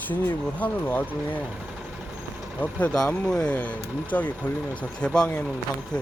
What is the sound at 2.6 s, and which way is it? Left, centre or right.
Speech, centre.